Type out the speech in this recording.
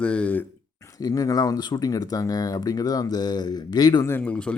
எங்கெங்கெல்லாம் வந்து ஷூட்டிங் எடுத்தாங்க அப்படிங்கிறத அந்த கைடு வந்து எங்களுக்கு சொல்லி.